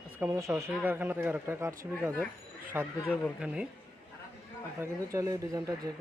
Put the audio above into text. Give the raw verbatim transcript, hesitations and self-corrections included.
আজকে আমাদের সরাসরি কারখানা থেকে আরেকটা কারচুপি কাজের সাত গুজের বোরখা নিই। আপনারা কিন্তু চাইলে এই ডিজাইনটা যে।